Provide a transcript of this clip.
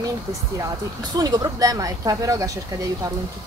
Stirati. Il suo unico problema è che Paperoga cerca di aiutarlo in tutti